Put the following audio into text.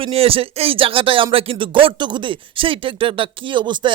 নিয়ে এসে এই জায়গাটায় আমরা কিন্তু গর্ত খুঁজে সেই ট্র্যাক্টরটা কি অবস্থায়।